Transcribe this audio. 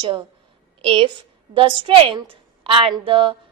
If the strength and the